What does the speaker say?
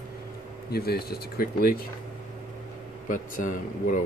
Give these just a quick lick, but what I